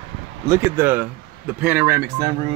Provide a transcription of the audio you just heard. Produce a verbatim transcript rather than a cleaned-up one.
Look at the, the panoramic sunroof.